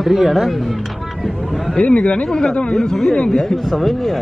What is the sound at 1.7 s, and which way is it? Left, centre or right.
Speech, left.